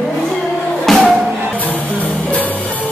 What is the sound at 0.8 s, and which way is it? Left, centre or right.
Music, centre.